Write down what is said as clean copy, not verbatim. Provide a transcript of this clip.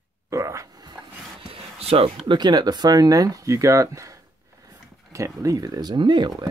So, looking at the phone then, you got, I can't believe it, there's a nail there.